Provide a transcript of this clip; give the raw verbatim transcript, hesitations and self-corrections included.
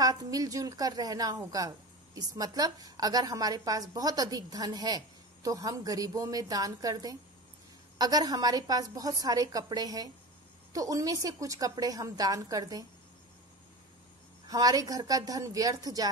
साथ मिलजुल कर रहना होगा। इस मतलब अगर हमारे पास बहुत अधिक धन है तो हम गरीबों में दान कर दें। अगर हमारे पास बहुत सारे कपड़े हैं तो उनमें से कुछ कपड़े हम दान कर दें। हमारे घर का धन व्यर्थ जा।